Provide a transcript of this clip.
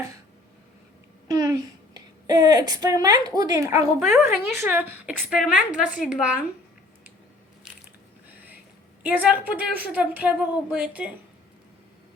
Експеримент 1, а робила раніше експеримент 22. Я зараз подивлюсь, що там треба робити.